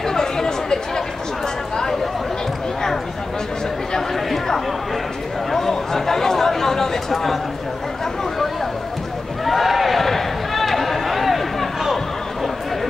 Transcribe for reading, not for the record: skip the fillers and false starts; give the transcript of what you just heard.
Estos no son de China, que estos son de Shanghái.